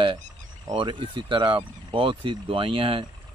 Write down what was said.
है। और इसी तरह बहुत सी दवाइयाँ हैं।